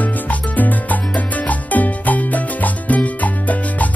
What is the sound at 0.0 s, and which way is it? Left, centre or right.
Music, left.